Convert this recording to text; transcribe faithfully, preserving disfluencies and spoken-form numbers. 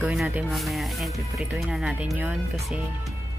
Gawin natin mamaya and piprituin na natin yon kasi.